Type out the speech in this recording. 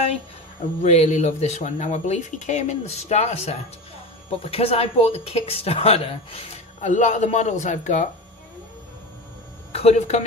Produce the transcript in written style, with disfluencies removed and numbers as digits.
I really love this one. Now, I believe he came in the starter set, but because I bought the Kickstarter, a lot of the models I've got could have come